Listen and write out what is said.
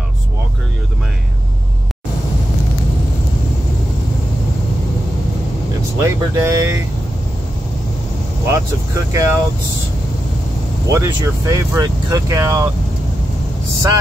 Walker, you're the man. It's Labor Day. Lots of cookouts. What is your favorite cookout?